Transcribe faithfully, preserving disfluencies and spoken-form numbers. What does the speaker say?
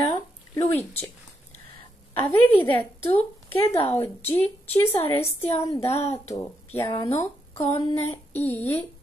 Luigi: Avevi detto che da oggi ci saresti andato piano con i.